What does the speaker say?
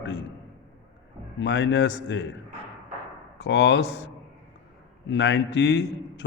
Minus A cos 90।